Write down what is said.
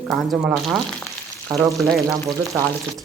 காஞ்ச மிளகா, கருவேப்பிலை எல்லாம் போட்டு தாளிச்சிட்டு.